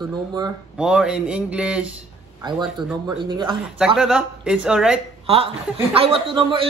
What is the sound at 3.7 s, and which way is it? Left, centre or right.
Speech, centre.